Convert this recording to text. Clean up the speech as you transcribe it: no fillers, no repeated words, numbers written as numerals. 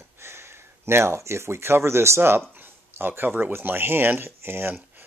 Now, if we cover this up, I'll cover it with my hand and